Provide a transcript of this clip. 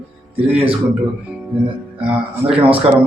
తెలియజేసుకుంటూ నేను అందరికీ నమస్కారం.